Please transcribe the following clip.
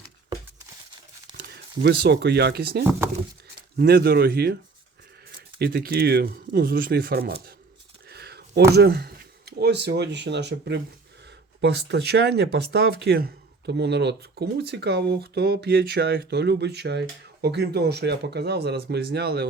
Високоякісні, недорогі і такі, ну, зручний формат. Отже, ось сьогоднішнє наше постачання, поставки. Тому, народ, кому цікаво, хто п'є чай, хто любить чай. Окрім того, що я показав, зараз ми зняли.